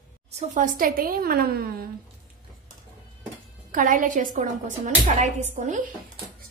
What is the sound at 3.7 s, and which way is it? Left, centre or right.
A woman's voice, right.